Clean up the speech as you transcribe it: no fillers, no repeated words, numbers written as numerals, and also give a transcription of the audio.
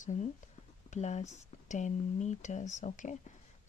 Plus 10 meters. Okay.